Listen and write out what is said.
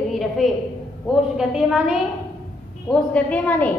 रफे। कोशगते माने, कोशगते माने।